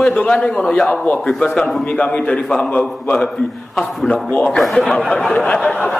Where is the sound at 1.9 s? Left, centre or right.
Centre.